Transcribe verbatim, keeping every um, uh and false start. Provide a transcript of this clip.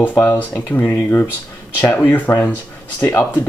Profiles and community groups, chat with your friends, stay up to